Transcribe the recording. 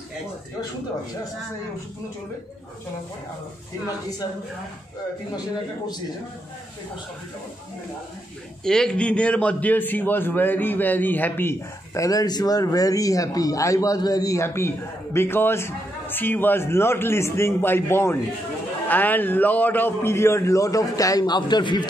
এবার শুনতে পাচ্ছি, আস্তে আস্তে এই ওষুধগুলো চলবে, চলার পরে আর 3 মাস, 3 মাসের একটা কোর্স দিয়েছেন, সেই কোর্স কমপ্লিট হবে। একদিনের মধ্যে she was very very happy, parents were very happy, I was very happy, because she was not listening by born, and lot of period, lot of time after 50.